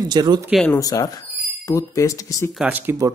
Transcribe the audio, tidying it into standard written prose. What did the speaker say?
ज़रूरत के अनुसार टूथपेस्ट किसी कांच की बोतल।